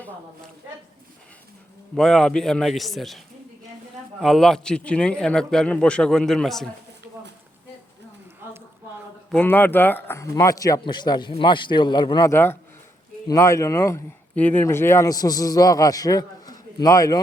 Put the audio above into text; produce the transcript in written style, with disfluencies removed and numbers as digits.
Bayağı bir emek ister. Allah çiftçinin emeklerini boşa göndermesin. Bunlar da maç yapmışlar. Maç diyorlar buna da. Naylonu giydirmiş. Yani susuzluğa karşı naylon.